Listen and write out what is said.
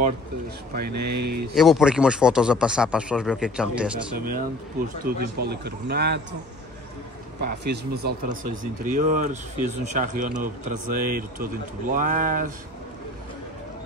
Portas, painéis. Eu vou pôr aqui umas fotos a passar para as pessoas verem o que é que já meteste. Exatamente, pus tudo em policarbonato. Pá, fiz umas alterações interiores, fiz um chariot novo traseiro todo em tubular.